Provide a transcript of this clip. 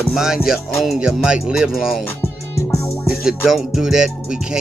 Mind your own, you might live long. If you don't do that, we can't.